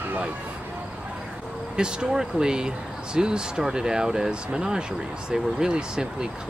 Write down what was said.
life. Historically, zoos started out as menageries. They were really simply